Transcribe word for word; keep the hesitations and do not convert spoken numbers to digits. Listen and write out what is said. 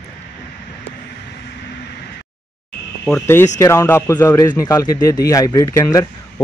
और तेईस के राउंड आपको जो एवरेज निकाल के दे दी हाइब्रिड के अंदर।